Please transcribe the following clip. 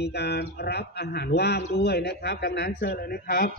มีการรับอาหารว่างด้วยนะครับ ดังนั้นเชิญเลยนะครับ